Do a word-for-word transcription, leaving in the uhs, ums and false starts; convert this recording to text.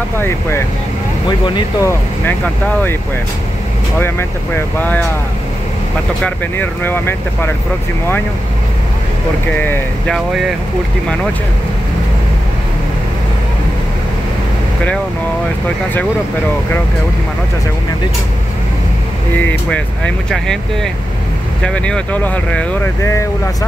Y pues muy bonito, me ha encantado y pues obviamente pues va a, va a tocar venir nuevamente para el próximo año, porque ya hoy es última noche, creo, no estoy tan seguro, pero creo que es última noche según me han dicho. Y pues hay mucha gente que ha venido de todos los alrededores de Ulassai.